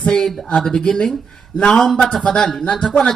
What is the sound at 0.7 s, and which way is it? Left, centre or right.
Speech, left.